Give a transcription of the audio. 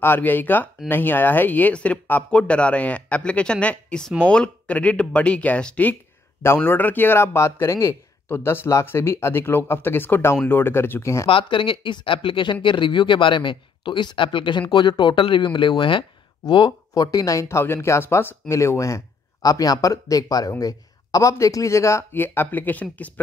RBI का नहीं आया है, ये सिर्फ आपको डरा रहे हैं। एप्लीकेशन है स्मॉल क्रेडिट बड़ी कैश, ठीक। डाउनलोडर की अगर आप बात करेंगे तो 10 लाख से भी अधिक लोग अब तक इसको डाउनलोड कर चुके हैं। बात करेंगे इस एप्लीकेशन के रिव्यू के बारे में, तो इस एप्लीकेशन को जो टोटल रिव्यू मिले हुए हैं वो 49,000 के आसपास मिले हुए हैं, आप यहाँ पर देख पा रहे होंगे। अब आप देख लीजिएगा ये एप्लीकेशन किस